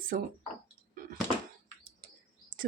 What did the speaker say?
So.